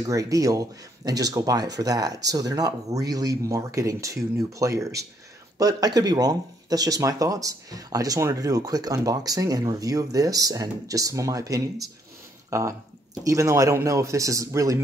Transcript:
A great deal and just go buy it for that. So they're not really marketing to new players. But I could be wrong. That's just my thoughts. I just wanted to do a quick unboxing and review of this and just some of my opinions. Even though I don't know if this is really